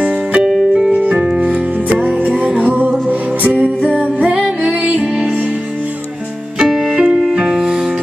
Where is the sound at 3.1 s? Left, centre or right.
Right.